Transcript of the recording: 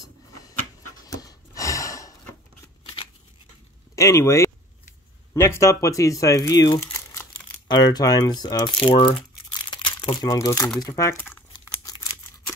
Anyway, next up, what's inside of you? Other times 4 Pokemon Go Booster Pack.